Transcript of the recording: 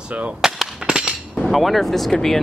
So I wonder if this could be a